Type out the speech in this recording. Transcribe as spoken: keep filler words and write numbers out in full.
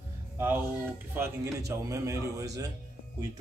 au kifaa kingine cha umeme ili uweze kuitumia.